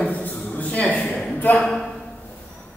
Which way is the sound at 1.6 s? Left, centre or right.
Centre.